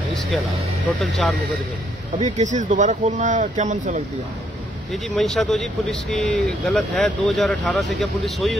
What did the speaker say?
इसके अलावा टोटल 4 मुकदमे। अब ये केसेस दोबारा खोलना क्या मंशा लगती है? ये जी मंशा तो जी पुलिस की गलत है। 2018 से क्या पुलिस सोई?